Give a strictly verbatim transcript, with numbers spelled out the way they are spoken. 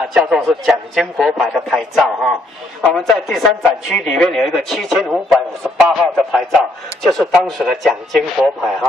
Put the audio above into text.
叫做是蒋经国牌的牌照哈。我们在第三展区里面有一个七千五百五十八号的牌照，就是当时的蒋经国牌哈。